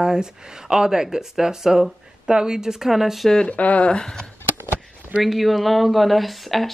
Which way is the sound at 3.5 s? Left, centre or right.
Left.